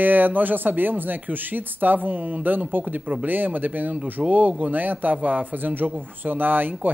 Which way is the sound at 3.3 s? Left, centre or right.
Right.